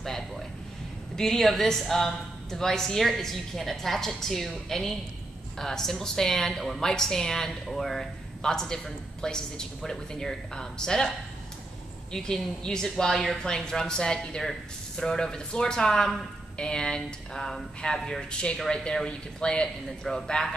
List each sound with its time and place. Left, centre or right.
1.1 s speech: centre
12.1 s speech: centre